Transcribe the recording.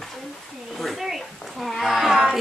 Three.